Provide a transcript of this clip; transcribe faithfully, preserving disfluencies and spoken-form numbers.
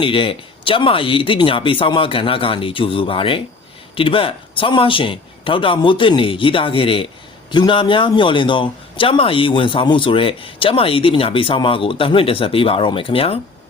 နေတဲ့ကျန်းမာရေးအသိပညာပေးဆောင်းပါးကဏ္ဍကနေကြိုဆိုပါရစေ။ဒီတစ်ပတ်ဆောင်းပါးရှင်ဒေါက်တာမိုးသစ်နေရေးသားခဲ့တဲ့လူနာများမျှော်လင့်သောကျန်းမာရေးဝန်ဆောင်မှုဆိုတဲ့ကျန်းမာရေးအသိပညာပေးဆောင်းပါးကိုအသံလွှင့်တင်ဆက်ပေးပါတော့မယ်ခင်ဗျာ။